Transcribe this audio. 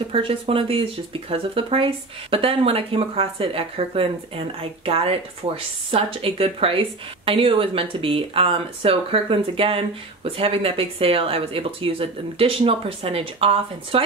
To purchase one of these just because of the price. But then when I came across it at Kirkland's and I got it for such a good price, I knew it was meant to be. So Kirkland's again was having that big sale. I was able to use an additional percentage off, and so I